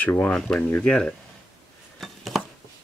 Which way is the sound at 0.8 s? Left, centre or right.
Centre.